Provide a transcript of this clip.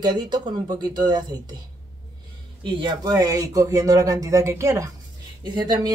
Picadito con un poquito de aceite. Y ya pues ir cogiendo la cantidad que quiera. Hice también.